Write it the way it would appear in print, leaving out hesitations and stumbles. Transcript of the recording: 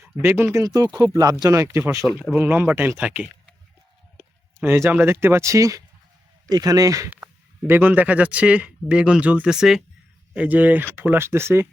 বেগুন কিন্তু খুব লাভজনক একটি ফসল এবং লম্বা টাইম থাকে। এই যে আমরা দেখতে পাচ্ছি এখানে বেগুন দেখা যাচ্ছে, বেগুন ঝুলতেছে, এই যে ফুল আসতেছে।